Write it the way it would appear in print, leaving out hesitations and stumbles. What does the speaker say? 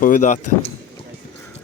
Повідати.